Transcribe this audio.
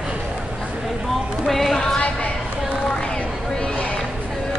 Wait. 5 and 4 and 3 and 2.